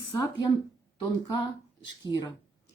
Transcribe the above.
Сап'ян тонка шкіра.